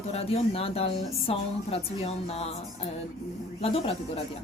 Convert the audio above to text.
To radio, nadal są, pracują dla dobra tego radia.